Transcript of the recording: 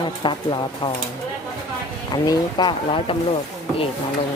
ทรัพย์หลอทอง อันนี้ก็ร้อยตำรวจเอกณรงค์